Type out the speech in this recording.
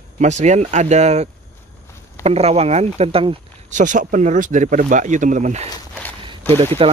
Mas Rian ada penerawangan tentang sosok penerus daripada Mbak Yu, teman-teman. Udah kita.